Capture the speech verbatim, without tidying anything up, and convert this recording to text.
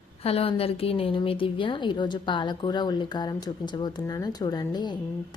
Hello అందరికీ, నేను మీ దివ్య. ఈరోజు పాలకూర ఉల్లికారం చూపించబోతున్నాను. చూడండి ఎంత.